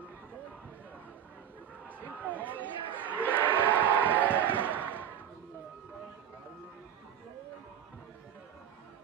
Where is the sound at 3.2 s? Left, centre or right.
Right.